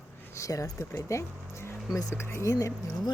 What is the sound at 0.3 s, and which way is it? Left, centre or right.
Speech, left.